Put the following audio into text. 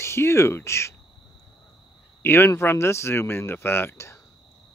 Huge. Even from this zoom in effect.